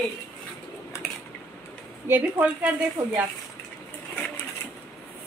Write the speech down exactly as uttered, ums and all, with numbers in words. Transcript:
ये भी खोल कर देखोगे आप।